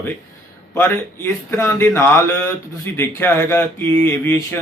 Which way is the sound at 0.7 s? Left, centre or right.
Centre.